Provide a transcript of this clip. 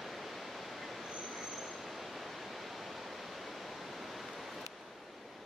(no speech)